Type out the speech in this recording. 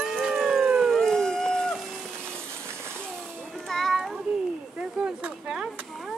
They're going so fast, huh?